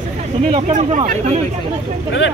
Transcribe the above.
సునీల్, ఒక్క నిమిషం.